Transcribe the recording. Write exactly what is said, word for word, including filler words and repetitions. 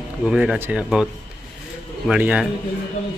घूमने का अच्छा बहुत बढ़िया है।